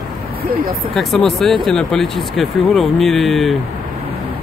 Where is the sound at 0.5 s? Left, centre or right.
Right.